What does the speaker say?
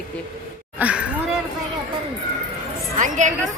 3 ರೂಪಾಯಿಗೆ. ಹಂಗೆ.